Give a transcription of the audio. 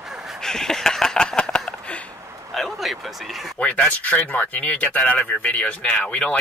I look like a pussy. Wait, that's trademark. You need to get that out of your videos now. We don't like